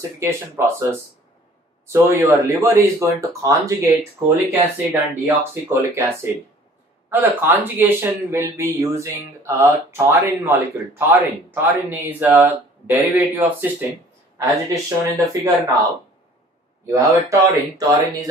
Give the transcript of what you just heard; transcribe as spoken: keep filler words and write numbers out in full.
Detoxification process. So your liver is going to conjugate cholic acid and deoxycholic acid. Now the conjugation will be using a taurine molecule. Taurine. Taurine is a derivative of cysteine, as it is shown in the figure now. You have a taurine. Taurine is